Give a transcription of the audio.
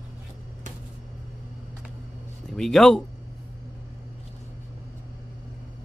There we go.